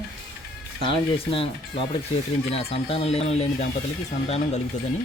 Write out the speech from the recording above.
స్నానం చేసిన లోపలికి స్వీకరించిన సంతానం లేని దంపతులకి సంతానం కలుగుతుందని.